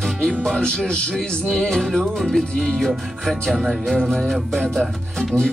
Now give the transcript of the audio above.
И больше жизни любит ее, хотя, наверное, в это не